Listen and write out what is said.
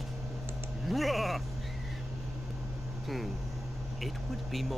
It would be more.